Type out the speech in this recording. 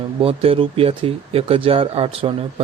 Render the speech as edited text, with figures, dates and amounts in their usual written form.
72 રૂપિયાથી 1800.